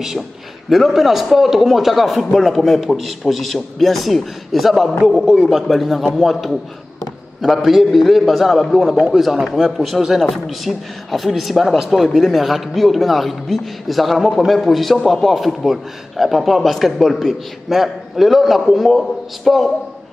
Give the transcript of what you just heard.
Lelo mpe na sport, tokoma otiaka football na première position. Bien sûr, eza babiloko oyo bato balingaka mwa trop. Na bapays ebele baza na babiloko na bango oyo ezalaka na première position. Ozali na Afrique du Sud, Afrique du Sud baa na basport ebele, mais rugby oyo tobengaka rugby ezalaka na mwa première position par rapport à football, par rapport à basketball mpe. Mais lelo na Congo, sport.